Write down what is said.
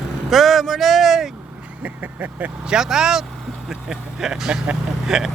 Good morning! Shout out!